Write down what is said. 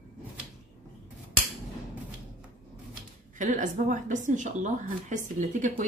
خلال أسبوع واحد بس ان شاء الله هنحس بنتيجة كويسة.